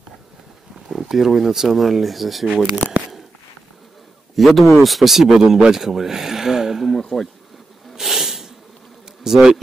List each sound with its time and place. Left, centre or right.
0.8 s speech: centre
2.4 s speech: centre
4.4 s speech: centre
7.0 s speech: centre
7.9 s snort: centre
9.2 s speech: centre